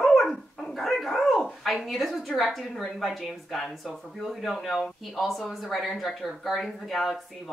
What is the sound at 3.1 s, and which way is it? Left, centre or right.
Speech, centre.